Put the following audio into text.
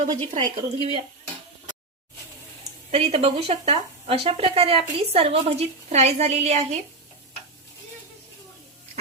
भजी fry करून घेऊया. तर इथं बघू शकता, अशा प्रकारे आपली सर्व भजी फ्राय झालेली आहे.